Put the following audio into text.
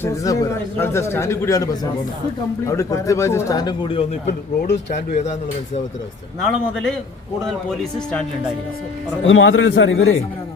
ഇരുന്നാൽ പോരാ. കാരണം സ്റ്റാൻഡിൽ കൂടിയാണ് ബസ് പോകുന്നത്. അവിടെ കൃത്യമായിട്ട് സ്റ്റാൻഡും കൂടി ഒന്നും ഇപ്പം റോഡും സ്റ്റാൻഡും ഏതാന്നുള്ള മനസ്സിലാവാത്തൊരവസ്ഥ. നാളെ മുതൽ കൂടുതൽ പോലീസ് സ്റ്റാൻഡിലുണ്ടായിരിക്കും. അത് മാത്രമല്ല സാർ, ഇവര്